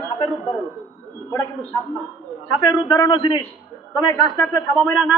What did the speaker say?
সাপের রূপ ধারণ, ওটা কিন্তু সাপ না, সাপের রূপ ধারণের জিনিস। তবে গাছটাতে থাবা মেরা না।